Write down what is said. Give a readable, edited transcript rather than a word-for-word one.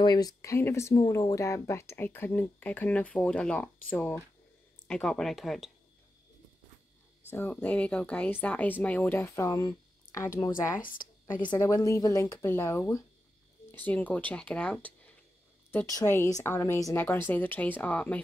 It was kind of a small order, but I couldn't afford a lot, so I got what I could. So there we go, guys. That is my order from Admozest. Like I said, I will leave a link below so you can go check it out. The trays are amazing. I gotta say, the trays are my